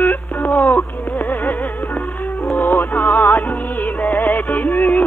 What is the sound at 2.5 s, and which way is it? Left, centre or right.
Music, left.